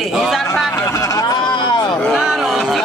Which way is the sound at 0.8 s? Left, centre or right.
Left.